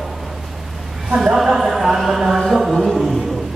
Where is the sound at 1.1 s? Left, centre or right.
Centre.